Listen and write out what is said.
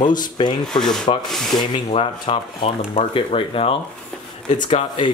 Most bang for your buck gaming laptop on the market right now. It's got a